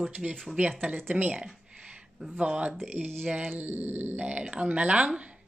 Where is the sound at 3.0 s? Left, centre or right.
Right.